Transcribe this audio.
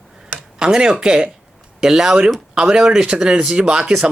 അങ്ങനെയൊക്കെ എല്ലാവരും അവരവരുടെ ഇഷ്ടത്തിനനുസരിച്ച് ബാക്കി.